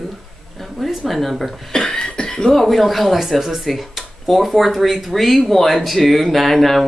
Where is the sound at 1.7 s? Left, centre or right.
Centre.